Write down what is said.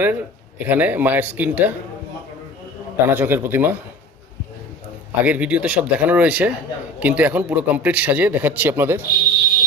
এখানে মায়ের স্কিনটা, টানা চোখের প্রতিমা। আগের ভিডিওতে সব দেখানো রয়েছে, কিন্তু এখন পুরো কমপ্লিট সাজিয়ে দেখাচ্ছি আপনাদের।